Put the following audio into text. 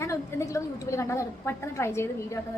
ഞാൻ എന്തെങ്കിലും യൂട്യൂബിൽ കണ്ടാൽ അത് പെട്ടെന്ന് ട്രൈ ചെയ്ത് വീഡിയോ ആക്കുന്ന.